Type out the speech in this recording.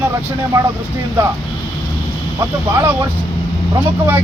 ರಕ್ಷಣೆ ಮಾಡೋ ದೃಷ್ಟಿಯಿಂದ ಮತ್ತು ಬಹಳ ವರ್ಷ ಪ್ರಮುಖವಾಗಿ.